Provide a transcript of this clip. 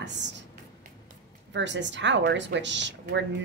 Versus towers, which were